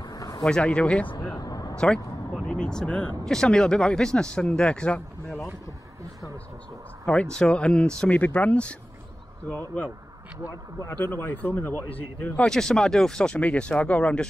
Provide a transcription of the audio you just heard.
What is that you do here? Yeah. Sorry? What do you need to know? Just tell me a little bit about your business and because I... Mail order company, Associates. All right, so, and some of your big brands? Well, I don't know why you're filming though. What is it you're doing? Oh, it's just something I do for social media, so I go around just